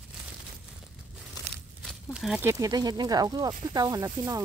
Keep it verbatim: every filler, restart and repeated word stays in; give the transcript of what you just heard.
มาหาเก็บเห็ดได้เห็ดยังก็เอาคือว่าคือเก่าหั่นล่ะพี่น้อง